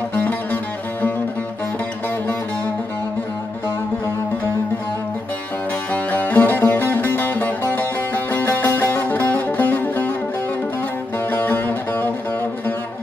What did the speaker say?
(no speech)